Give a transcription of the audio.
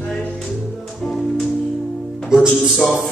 But you saw